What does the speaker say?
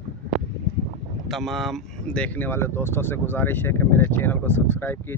तमाम देखने वाले दोस्तों से गुजारिश है कि मेरे चैनल को सब्सक्राइब कीजिए।